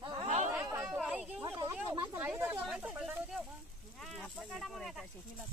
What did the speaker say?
पकडा मग आता.